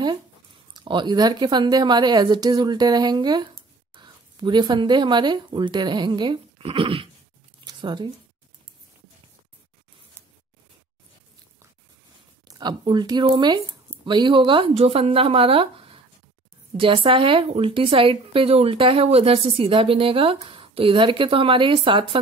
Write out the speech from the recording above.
है। और इधर के फंदे हमारे as it is उल्टे रहेंगे, पूरे फंदे हमारे उल्टे रहेंगे। सॉरी। अब उल्टी रो में वही होगा, जो फंदा हमारा जैसा है उल्टी साइड पे जो उल्टा है वो इधर से सीधा बिनेगा। तो इधर के तो हमारे ये 7 फंदे।